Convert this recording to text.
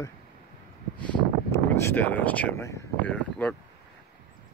Look at the state of this chimney here. Look.